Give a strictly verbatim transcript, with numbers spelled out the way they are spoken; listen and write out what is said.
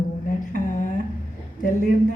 นะคะ อย่าลืมนะ